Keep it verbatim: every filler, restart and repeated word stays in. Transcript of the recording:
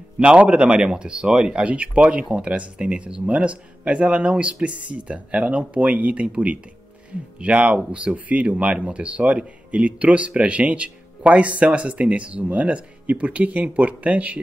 Na obra da Maria Montessori, a gente pode encontrar essas tendências humanas, mas ela não explicita, ela não põe item por item. Já o seu filho, o Mário Montessori, ele trouxe para a gente quais são essas tendências humanas e por que que é importante.